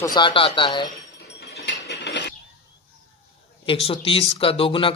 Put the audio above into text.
160 आता है। 130 का दोगुना।